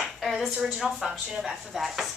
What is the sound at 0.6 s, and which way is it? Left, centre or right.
Speech, centre.